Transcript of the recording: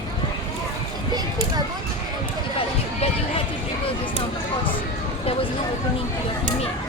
They keep going to me and But you had to dribble just now because there was no opening to your teammate.